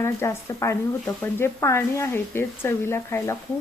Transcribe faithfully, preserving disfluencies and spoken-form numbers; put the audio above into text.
जास्त पाणी होतं, पण जे पाणी आहे ते चवीला खायला खूप.